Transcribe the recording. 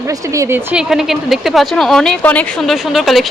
অ্যাড্রেসটা দিয়ে দিচ্ছি। এখানে কিন্তু দেখতে পাচ্ছেন অনেক অনেক সুন্দর সুন্দর কালেকশন।